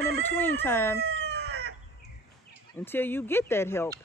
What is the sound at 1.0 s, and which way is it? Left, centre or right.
Chicken, right.